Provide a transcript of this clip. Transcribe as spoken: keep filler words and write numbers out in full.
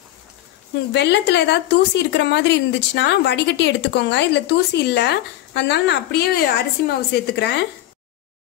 வெல்லத்தில் ஏதாவது தூசி இருக்கிற மாதிரி இருந்துச்சுன்னா வடிகட்டி எடுத்துக்கோங்க. இதில் தூசி இல்லை, அதனால நான் அப்படியே அரிசி மாவு சேர்த்துக்கிறேன்.